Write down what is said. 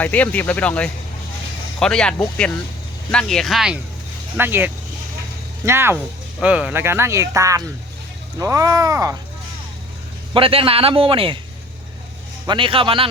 เต็มทีมเลยพี่น้องเลย ขออนุญาตบุกเตียนนั่งเอกให้ นั่งเอก เง่าเออแล้วก็นั่งเอกตาล โอ้ บ่ได้แต่งหน้านะหมูมานี่ วันนี้เข้ามานั่ง